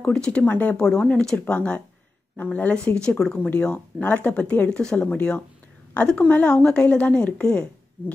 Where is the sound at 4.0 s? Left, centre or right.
Left.